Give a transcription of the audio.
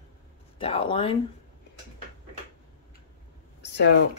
The outline. So